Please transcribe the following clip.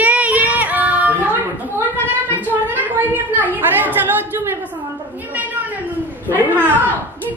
ये फोन वगैरह मत छोड़ देना कोई भी अपना। ये अरे चलो अज्जू मेरे को सामान पर। हाँ।